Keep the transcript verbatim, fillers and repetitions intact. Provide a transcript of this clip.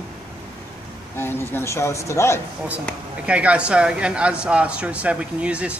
And he's going to show us today. Awesome. Okay guys, so again, as uh, Stuart said, we can use this.